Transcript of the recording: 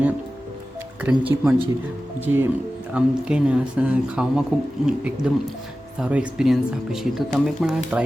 Crunchy પણ છે, જે આમ કહીને ખાવામાં ખૂબ એકદમ સારો એક્સપિરિયન્સ આપે છે. તો તમે પણ આ ટ્રાય.